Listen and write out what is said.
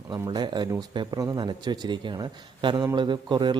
നമ്മുടെ news paper ഒന്ന് നനച്ച് വെച്ചിരിക്കുകയാണ്. കാരണം നമ്മളിത് കൊറിയറിൽ.